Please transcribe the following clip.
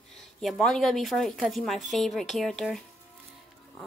Yeah, Bonnie gonna be first because he's my favorite character.